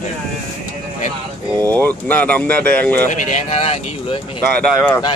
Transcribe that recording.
โอ้หน้าดำหน้าแดงเลย ไม่แดงถ้าหน้าอย่างนี้อยู่เลยไม่เห็น ได้ป่ะ ได้.